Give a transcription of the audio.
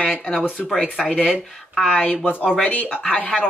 And I was super excited. I had